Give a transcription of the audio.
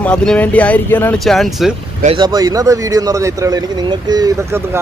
അതിനു വേണ്ടി ആയിരിക്കാനാണ് chance guys. അപ്പോൾ ഇന്നത്തെ വീഡിയോ എന്ന് പറഞ്ഞാൽ ഇത്രയേ ഉള്ളൂ. എനിക്ക് നിങ്ങൾക്ക് ഇതൊക്കെ ഒന്ന്